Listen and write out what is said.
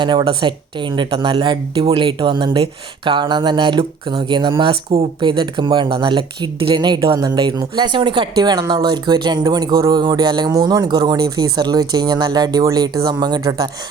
ഇവിടെ സെറ്റ് ചെയ്യുന്നുണ്ട് കേട്ടോ. നല്ല അടിപൊളിയായിട്ട് വന്നിട്ടുണ്ട്. കാണാൻ തന്നെ ആ ലുക്ക് നോക്കി നമ്മൾ ആ സ്കൂപ്പ് ചെയ്തെടുക്കുമ്പോൾ കണ്ടോ നല്ല കിടിലനായിട്ട് വന്നിട്ടുണ്ടായിരുന്നു. ലേശം കൂടി കട്ടി വേണം എന്നുള്ളവർക്ക് ഒരു 2 മണിക്കൂർ കൂടി അല്ലെങ്കിൽ 3 മണിക്കൂർ കൂടി ഫ്രീസറിൽ വെച്ച് കഴിഞ്ഞാൽ നല്ല അടിപൊളിയായിട്ട് സംഭവം കിട്ടട്ടെ.